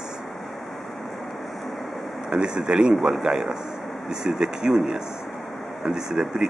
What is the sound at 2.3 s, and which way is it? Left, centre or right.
Speech, right.